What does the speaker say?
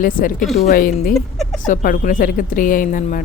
వెళ్ళేసరికి 2 అయింది. సో పడుకునేసరికి 3 అయింది అనమాట.